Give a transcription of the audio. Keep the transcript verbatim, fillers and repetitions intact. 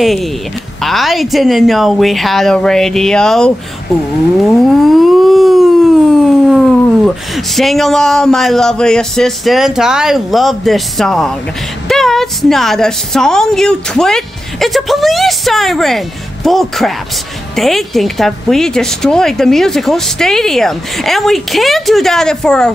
Hey, I didn't know we had a radio. Ooh. Sing along, my lovely assistant. I love this song. That's not a song, you twit. It's a police siren. Bullcraps. They think that we destroyed the musical stadium, and we can't do that for a